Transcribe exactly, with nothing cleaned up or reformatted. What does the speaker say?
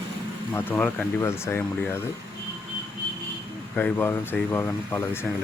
மற்றவங்களால் கண்டிப்பாக அதை செய்ய முடியாது. கைபாகம் செய்பாகம்னு பல விஷயங்கள்.